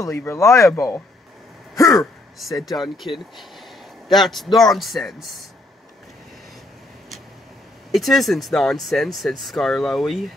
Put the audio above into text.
Reliable. "Hur," said Duncan. "That's nonsense." "It isn't nonsense," said Skarloey.